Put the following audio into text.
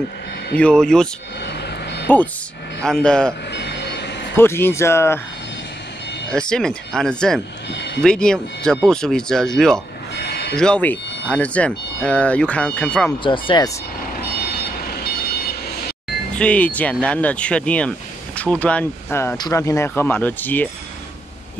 You use bolts and put in the cement and then welding the bolts with the railway, and then you can confirm the size. 最简单的确定出砖平台和马德机。